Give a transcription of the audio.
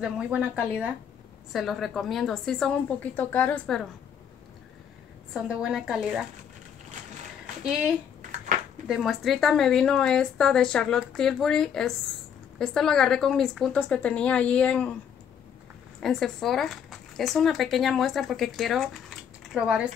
De muy buena calidad, se los recomiendo. Sí son un poquito caros, pero son de buena calidad. Y de muestrita me vino esta de Charlotte Tilbury. Esta lo agarré con mis puntos que tenía allí en Sephora. Es una pequeña muestra porque quiero probar.